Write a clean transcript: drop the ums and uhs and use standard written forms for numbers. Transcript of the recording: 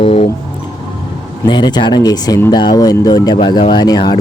നേരെ ചാടാൻ ഗൈസ്. എന്താവോ എന്തോ എന്റെ ഭഗവാനെ. ഹാർഡ്.